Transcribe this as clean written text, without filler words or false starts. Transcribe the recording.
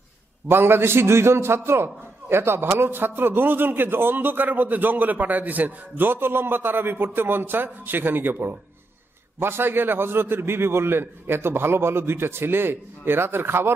বাংলাদেশি দুইজন ছাত্র, এত ভালো ছাত্র, দুজনকে অন্ধকারের মধ্যে জঙ্গলে পাঠিয়ে দিয়েছেন, যত লম্বা তারাবি পড়তে মন চায় সেখানে গিয়ে পড়ো। বাসায় গেলে হজরতের বিবি বললেন, এত ভালো ভালো দুইটা ছেলে এ রাতের খাবার।